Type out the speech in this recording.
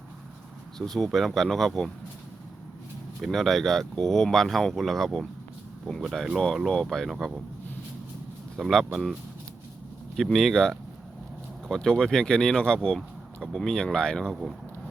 สู้ๆไปนำกันเนาะครับผม เป็นแนวใดก็ go home บ้านเฮาพุ่นละครับผม ผมก็ได้ล่อล่อไปเนาะครับผม สำหรับมัน คลิปนี้ก็ ขอจบไว้เพียงแค่นี้เนาะครับผมก็บ่มีอย่างหลายเนาะครับผม